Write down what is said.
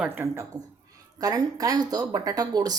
वाटण टाकू, कारण काय होतं, बटाटा गोडसर.